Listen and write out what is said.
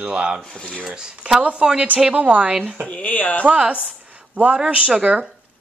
Loud for the viewers. California table wine. Yeah. Plus water, sugar,